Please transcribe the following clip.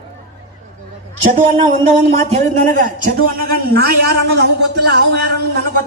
ಚದು ಅನ್ನ ಒಂದ ಒಂದು ಮಾತು ಹೇಳಿದ್ ನನಗ. ಚದು ಅನ್ನಾಗ ನಾ ಯಾರು ಅನ್ನೋದು ಅವ್ನ್ ಗೊತ್ತಿಲ್ಲ, ಅವ ಯಾರು ಅನ್ನೋದು ನನಗೆ.